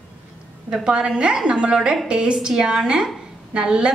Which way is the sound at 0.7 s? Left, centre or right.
Centre.